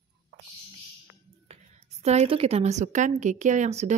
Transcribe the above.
Setelah itu kita masukkan kikil yang sudah